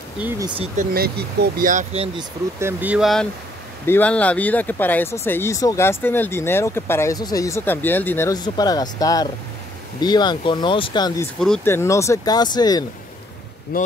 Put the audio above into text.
Y visiten México, viajen, disfruten, vivan, vivan la vida que para eso se hizo, gasten el dinero que para eso se hizo también, el dinero se hizo para gastar. Vivan, conozcan, disfruten, no se casen. No.